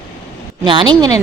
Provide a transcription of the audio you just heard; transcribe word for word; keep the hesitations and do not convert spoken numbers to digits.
ഞാനിങ്ങനെ.